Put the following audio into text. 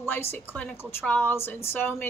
LASIK clinical trials and so many.